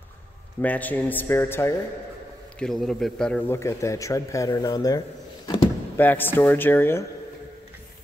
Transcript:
Matching spare tire. Get a little bit better look at that tread pattern on there. Back storage area.